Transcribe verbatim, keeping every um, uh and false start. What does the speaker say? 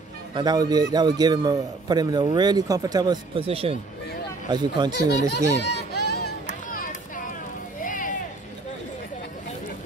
And that would be that would give him a, put him in a really comfortable position as we continue in this game.